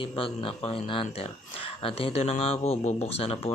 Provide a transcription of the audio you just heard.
Masipag na coin hunter. At ito na nga po, bubuksan na po.